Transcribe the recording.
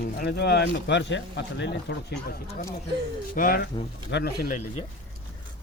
અને જો આ એમનું ઘર છે, પાછળ લઈ લઈએ થોડુંક સીન, પછી ઘરનો સીન લઈ લેજે.